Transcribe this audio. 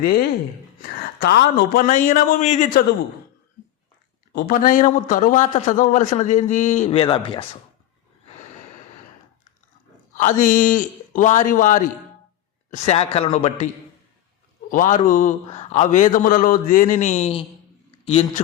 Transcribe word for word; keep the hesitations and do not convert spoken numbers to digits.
ఇదే తాను ఉపనయనము మీది చదువు. ఉపనయనము తరువాత చదవవలసినది ఏంది? వేదాభ్యాసం. అది వారి వారి శాఖలను బట్టి వారు ఆ వేదములలో దేనిని ఎంచు.